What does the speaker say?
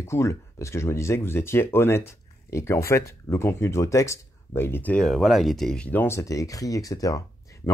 Cool, parce que je me disais que vous étiez honnête et qu'en fait, le contenu de vos textes, bah, il était, voilà, il était évident, c'était écrit, etc. Mais